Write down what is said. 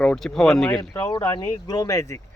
प्राऊडची फवारणी घेतली. प्राऊड आणि ग्रो मॅजिक.